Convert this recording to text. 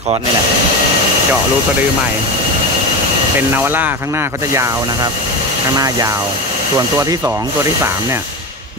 คอร์สนี่แหละ เจาะรูสะดือใหม่ เป็นนาวาร่าข้างหน้าเขาจะยาวนะครับ ข้างหน้ายาว ส่วนตัวที่2ตัวที่3เนี่ย